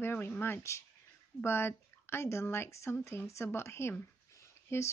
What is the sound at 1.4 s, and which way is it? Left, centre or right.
Speech, left.